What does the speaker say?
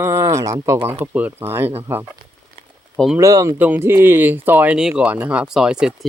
ร้านประวังก็เปิดไม้นะครับ ผมเริ่มตรงที่ซอยนี้ก่อนนะครับ ซอยเศรษฐี